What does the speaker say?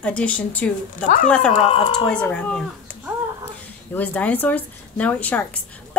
Addition to the plethora of toys around here. It was dinosaurs, now it's sharks.